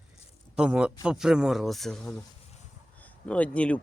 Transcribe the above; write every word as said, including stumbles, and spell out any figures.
Помо- Поприморозило. Ну, ну одні.